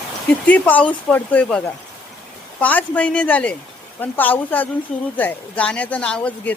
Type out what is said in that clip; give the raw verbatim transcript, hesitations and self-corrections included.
किती पाऊस पडतोय बघा. पाच महिने झाले पण पाऊस अजून सुरूच आहे, जाण्याचं नावच घेत.